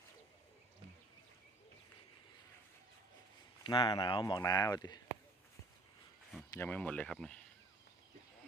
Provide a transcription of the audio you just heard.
หน้าหนาวหมอกหนาวะติ ยังไม่หมดเลยครับนี่